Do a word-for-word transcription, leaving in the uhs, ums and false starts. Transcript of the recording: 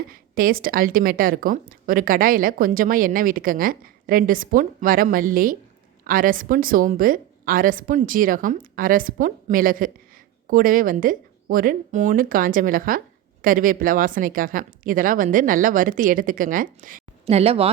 Taste அல்டிமேட்டாக இருக்கும். ஒரு கடாயில் கொஞ்சமாக எண்ணெய் விட்டுக்கோங்க. ரெண்டு ஸ்பூன் வர மல்லி, அரை ஸ்பூன் சோம்பு, அரை ஸ்பூன் ஜீரகம், அரை ஸ்பூன் மிளகு, கூடவே வந்து ஒரு மூணு காஞ்ச மிளகாய், கருவேப்பிலை வாசனைக்காக. இதெல்லாம் வந்து நல்லா வறுத்து எடுத்துக்கோங்க. நல்லா வா.